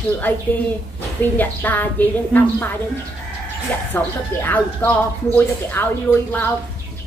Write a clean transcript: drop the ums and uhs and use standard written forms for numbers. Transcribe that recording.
ធ្វើអីទេពីអ្នកតានិយាយនឹងដាំបាយនឹងអ្នកស្រុកទៅគេឲ្យកក្មួយទៅគេឲ្យលុយមក។